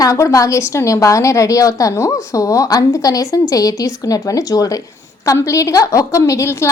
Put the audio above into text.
నాకు కూడా బాగా ఇష్టం, నేను బాగానే రెడీ అవుతాను. సో అందుకనేసి తీసుకున్నటువంటి జ్యువెలరీ కంప్లీట్గా ఒక మిడిల్ క్లాస్.